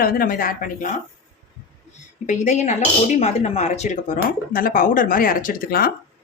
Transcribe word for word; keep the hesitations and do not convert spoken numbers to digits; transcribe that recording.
வந்து நம்ம இதை ஆட் பண்ணிக்கலாம். இப்போ இதையும் நல்லா பொடி மாதிரி நம்ம அரைச்சி எடுக்க போகிறோம். நல்லா பவுடர் மாதிரி அரைச்சி எடுத்துக்கலாம்.